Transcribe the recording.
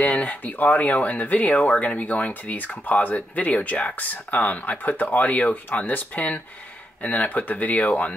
Then the audio and the video are going to be going to these composite video jacks. I put the audio on this pin, and then I put the video on